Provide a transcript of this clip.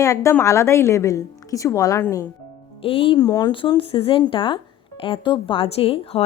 একদম আলাদাই লেভেল, কিছু বলার নেই। এই মনসুন সিজনটা এত বাজে হয়।